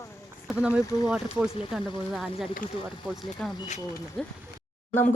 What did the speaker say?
അപ്പോൾ നമ്മളിപ്പോൾ വാട്ടർഫോൾസിലേക്കാണ് പോകുന്നത്. ആനചാടിക്കുത്ത് വാട്ടർഫോൾസിലേക്കാണ് നമ്മൾ പോകുന്നത്. നമുക്ക്.